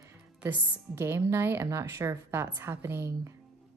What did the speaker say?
This game night, I'm not sure if that's happening.